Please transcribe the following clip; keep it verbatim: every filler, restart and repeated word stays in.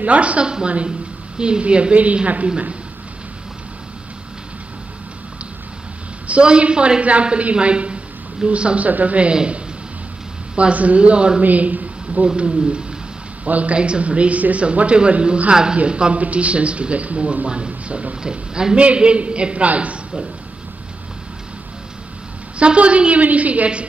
Lots of money, he will be a very happy man. So he, for example, he might do some sort of a puzzle or may go to all kinds of races or whatever you have here, competitions to get more money, sort of thing, and may win a prize for it. Supposing even if he gets